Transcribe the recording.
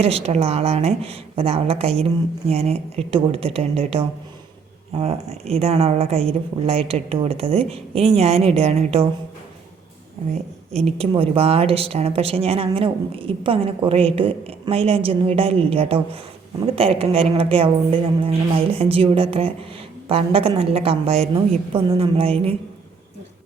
ഇഷ്ടമുള്ള ആളാണ്. അപ്പോൾ അത് അവളുടെ കയ്യിലും ഞാൻ ഇട്ട് കൊടുത്തിട്ടുണ്ട് കേട്ടോ. ഇതാണ് അവളുടെ കയ്യിൽ ഫുള്ളായിട്ട് ഇട്ട് കൊടുത്തത്. ഇനി ഞാൻ ഇടുകയാണ് കേട്ടോ. എനിക്കും ഒരുപാട് ഇഷ്ടമാണ്. പക്ഷേ ഞാൻ അങ്ങനെ ഇപ്പം അങ്ങനെ കുറേ ആയിട്ട് മൈലാഞ്ചിയൊന്നും ഇടാറില്ല കേട്ടോ. നമുക്ക് തിരക്കും കാര്യങ്ങളൊക്കെ ആവുകൊണ്ട് നമ്മളങ്ങനെ മൈലാഞ്ചിയോട് അത്ര, പണ്ടൊക്കെ നല്ല കമ്പായിരുന്നു, ഇപ്പം ഒന്നും നമ്മളതിന്.